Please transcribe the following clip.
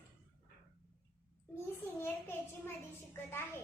मी senior KG मध्ये शिकत आहे.